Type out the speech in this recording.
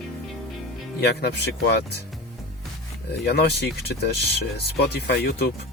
Jak na przykład Janosik, czy też Spotify, YouTube.